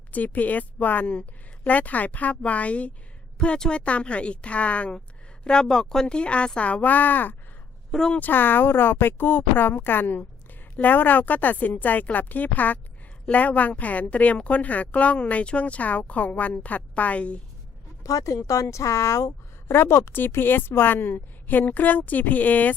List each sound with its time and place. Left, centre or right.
0.1 s a woman's voice: left
5.6 s a woman's voice: centre; by 17.4 s left
19.6 s a woman's voice: left